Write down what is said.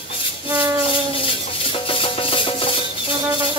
(no speech)